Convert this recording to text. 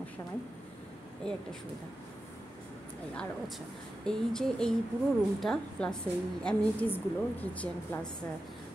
সমস্যা নাই, এই একটা সুবিধা। এই আর আচ্ছা, এই যে এই পুরো রুমটা প্লাস এই অ্যামিনিটিসগুলো, কিচেন প্লাস।